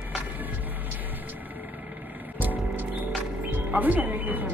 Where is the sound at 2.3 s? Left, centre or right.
Right.